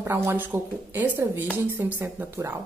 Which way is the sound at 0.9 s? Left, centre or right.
Right.